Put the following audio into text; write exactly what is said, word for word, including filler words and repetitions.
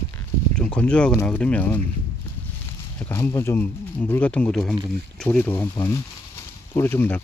좀 건조하거나 그러면 약간 한번 좀 물 같은 것도 한번 조리로 한번 뿌려주면 날.